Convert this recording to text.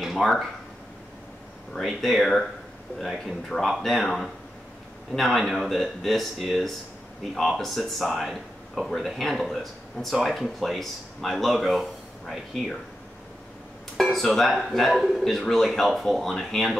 A mark right there that I can drop down, and now I know that this is the opposite side of where the handle is, and so I can place my logo right here. So that is really helpful on a handle.